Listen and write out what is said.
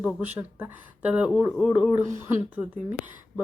बघू शकता, त्याला उड उड उड म्हणत होती मी.